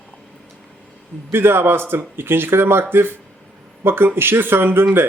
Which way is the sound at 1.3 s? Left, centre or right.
Right.